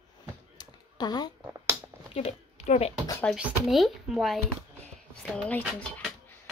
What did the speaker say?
But you're a bit close to me. Why is the lighting so bad?